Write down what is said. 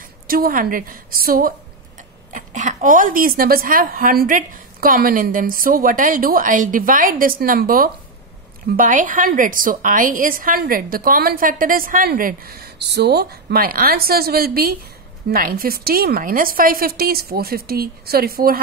200. So all these numbers have 100 common in them. So what I'll do, I'll divide this number by 100. So I is 100. The common factor is 100. So my answers will be 950 minus 550 is 450, sorry,